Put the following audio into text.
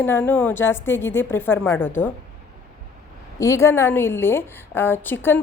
ನಾನು ಜಾಸ್ತಿಯಾಗಿ ಇದೇ ಪ್ರಿಫರ್ ಮಾಡೋದು. ಈಗ ನಾನು ಇಲ್ಲಿ ಚಿಕನ್.